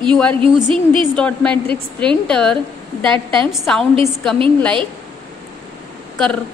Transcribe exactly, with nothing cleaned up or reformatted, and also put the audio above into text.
You are using this dot matrix printer, that time sound is coming like kar.